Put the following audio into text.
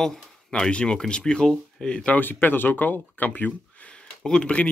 Nou, je ziet hem ook in de spiegel. Hey, trouwens, die pet is ook al kampioen. Maar goed, we beginnen.